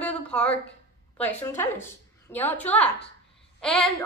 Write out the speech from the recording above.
To the park, play some tennis, you know, chillax. And